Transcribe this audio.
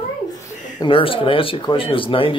Nurse, can I ask you a question? Is 90